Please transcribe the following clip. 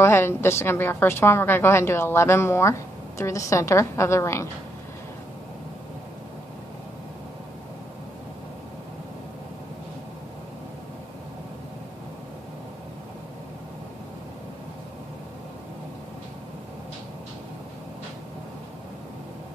Go ahead and this is going to be our first one. We're going to go ahead and do 11 more through the center of the ring.